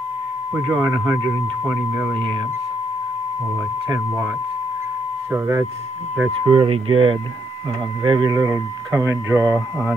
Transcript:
We're drawing 120 milliamps or 10 watts. So that's really good. Very little current draw on.